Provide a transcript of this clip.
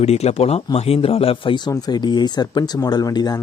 வீடியோக்கில் போகலாம். மஹிந்திராவில் 575 DI Sarpanch model வண்டி தாங்க.